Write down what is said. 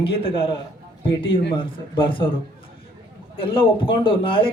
ಸಂಗೀತಗಾರ ಪೇಟಿ ಬಾರ್ಸೋರು ಎಲ್ಲ ಒಪ್ಕೊಂಡು ನಾಳೆ.